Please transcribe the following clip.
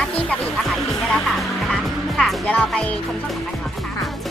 ที่จะไปหยิบอาหารกินได้แล้วค่ะนะคะค่ะ เดี๋ยวเราไปชมช่วงต่อไปของเรานะคะ